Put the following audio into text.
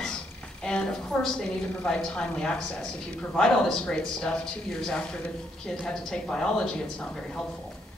And of course, they need to provide timely access. If you provide all this great stuff 2 years after the kid had to take biology, it's not very helpful.